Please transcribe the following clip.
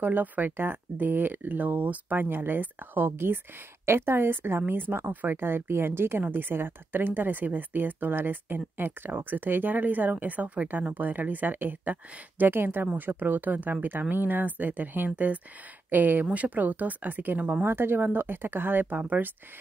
con la oferta de los pañales Huggies. Esta es la misma oferta del P&G que nos dice gastas 30, recibes $10 en Extra Box. Si ustedes ya realizaron esa oferta, no pueden realizar esta, ya que entran muchos productos, entran vitaminas, detergentes, muchos productos. Así que nos vamos a estar llevando esta caja de Pampers.